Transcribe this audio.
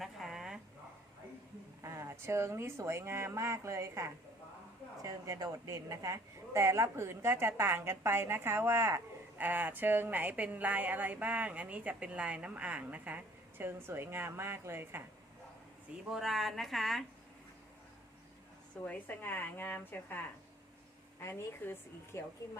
นะคะ เชิงนี่สวยงามมากเลยค่ะ เชิงจะโดดเด่นนะคะ แต่ละผืนก็จะต่างกันไปนะคะว่า เชิงไหนเป็นลายอะไรบ้าง อันนี้จะเป็นลายน้ำอ่างนะคะ เชิงสวยงามมากเลยค่ะ สีโบราณนะคะ สวยสง่างามเชียวค่ะ อันนี้คือสีเขียวขี้